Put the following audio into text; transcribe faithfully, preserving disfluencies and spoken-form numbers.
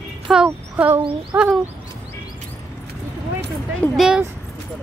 Ho ho ho. This.